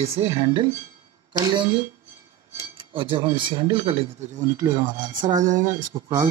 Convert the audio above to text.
इसे हैंडल कर लेंगे और जब हम इसे हैंडल कर लेंगे तो जो निकलेगा हमारा आंसर आ जाएगा। इसको क्रॉस।